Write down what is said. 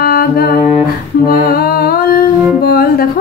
গা বল বল। দেখো।